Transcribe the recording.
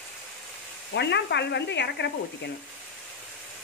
ஒன்றாம் பால் வந்து இறக்குறப்ப ஊற்றிக்கணும்.